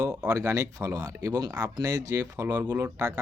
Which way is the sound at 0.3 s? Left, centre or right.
Right.